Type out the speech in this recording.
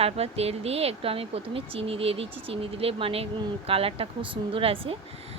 তারপর তেল দিয়ে একটু আমি প্রথমে চিনি দিয়ে দিচ্ছি। চিনি দিলে মানে কালারটা খুব সুন্দর আসে।